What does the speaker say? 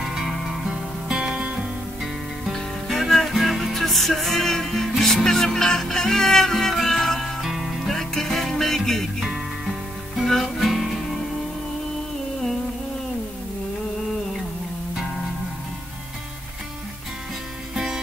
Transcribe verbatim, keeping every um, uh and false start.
And I hear what you're saying, you're spinning my head around, and I can't make it. No.